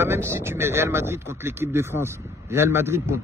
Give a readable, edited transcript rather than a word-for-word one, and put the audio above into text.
Même si tu mets Real Madrid contre l'équipe de France, Real Madrid contre